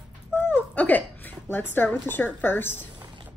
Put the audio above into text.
Ooh, okay, let's start with the shirt first.